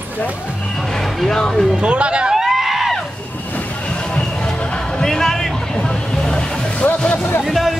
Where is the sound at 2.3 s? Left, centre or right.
Centre.